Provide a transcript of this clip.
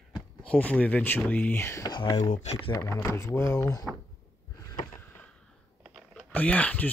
Hopefully eventually I will pick that one up as well. But yeah, just